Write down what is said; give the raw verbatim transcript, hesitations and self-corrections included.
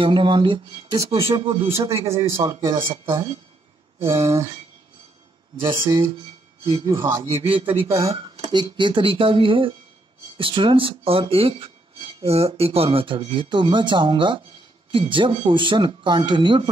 हमने मान लिया। इस क्वेश्चन को दूसरे तरीके से भी सॉल्व किया जा सकता है, जैसे पी क्यू, हाँ ये भी एक तरीका है, एक के तरीका भी है स्टूडेंट्स और एक एक और मेथड भी है। तो मैं चाहूँगा कि जब क्वेश्चन कंटिन्यूड।